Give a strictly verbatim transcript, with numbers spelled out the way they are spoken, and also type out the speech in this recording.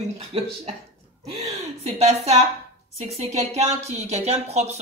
Une clocharde. C'est pas ça. C'est que c'est quelqu'un qui, quelqu'un de propre.